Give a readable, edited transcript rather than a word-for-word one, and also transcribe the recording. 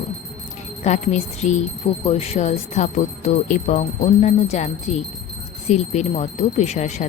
কাঠমিস্ত্রি, প্রকৌশল, স্থাপত্য এবং অন্যান্য যান্ত্রিক শিল্পের মতো পেশার সাথে।